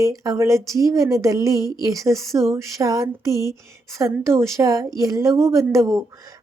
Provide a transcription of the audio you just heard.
ಅವಳ ಜೀವನದಲ್ಲಿ ಯಶಸ್ಸು, ಶಾಂತಿ, ಸಂತೋಷ ಎಲ್ಲವೂ ಬಂದವು.